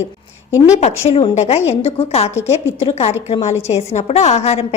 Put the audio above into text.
ఇన్ని పక్షులు ఉండగా ఎందుకు కాకికే పితృ కార్యక్రమాలు చేసినప్పుడు ఆహారం